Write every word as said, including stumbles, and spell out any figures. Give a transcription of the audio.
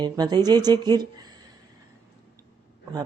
મિનિટમાં થઈ જાય છે ખીર.